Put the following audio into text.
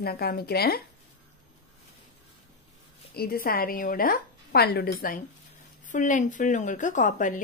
நான் காமிக்கிறேன். இது சாரியோட பல்லு design. Full and full உங்களுக்கு காப்பர்லேயே.